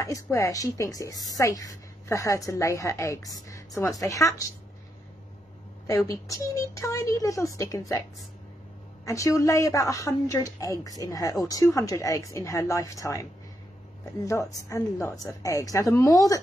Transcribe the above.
That is where she thinks it is safe for her to lay her eggs. So once they hatch, they will be teeny tiny little stick insects. And she'll lay about 100 eggs in her, or 200 eggs in her lifetime. But lots and lots of eggs. Now, the more that